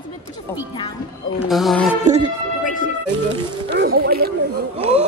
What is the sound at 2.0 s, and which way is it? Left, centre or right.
Speech, right.